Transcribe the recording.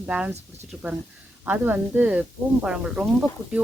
Balance பிடிச்சிட்டு பாருங்க. அது வந்து பூம்பழம் ரொம்ப குட்டி.